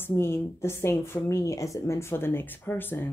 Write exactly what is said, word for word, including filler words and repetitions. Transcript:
Mean the same for me as it meant for the next person.